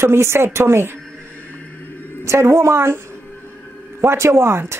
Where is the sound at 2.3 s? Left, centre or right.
Right.